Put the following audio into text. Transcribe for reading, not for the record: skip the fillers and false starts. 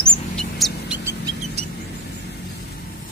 (no speech)